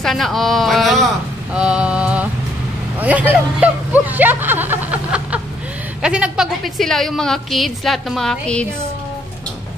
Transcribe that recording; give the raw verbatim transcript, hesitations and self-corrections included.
Sana all. Ano? Oh. Oh, yan, nagtampo siya. Kasi nagpagupit sila yung mga kids, lahat ng mga kids.